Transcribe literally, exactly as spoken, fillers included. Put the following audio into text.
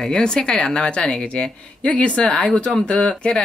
영 색깔이 안 나왔잖아요, 그지? 여기서 아이고 좀 더 계란.